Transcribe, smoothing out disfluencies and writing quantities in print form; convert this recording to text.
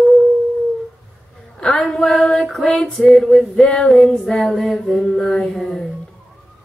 I'm well acquainted with villains that live in my head.